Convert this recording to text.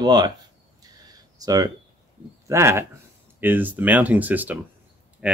Life. So that is the mounting system.